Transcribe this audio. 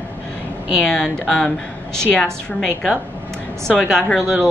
And she asked for makeup, so I got her a little